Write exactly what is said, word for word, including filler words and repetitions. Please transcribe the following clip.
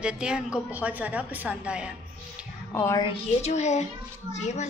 देते हैं, उनको बहुत ज़्यादा पसंद आया। और ये जो है ये वाला।